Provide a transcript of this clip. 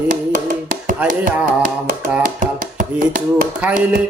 আরে আম কাঁঠাল লিচু খাইলে।